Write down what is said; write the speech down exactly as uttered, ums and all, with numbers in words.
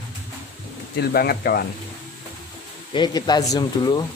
Kecil banget kawan. Oke, kita zoom dulu.